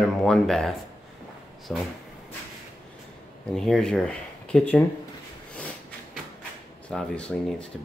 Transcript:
One bath. So, and here's your kitchen. This obviously needs to